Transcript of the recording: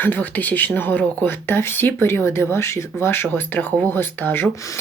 2000 року та всі періоди вашого страхового стажу.